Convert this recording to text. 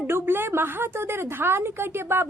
ডুবলে মাহাতোদের ধান কাটে বা।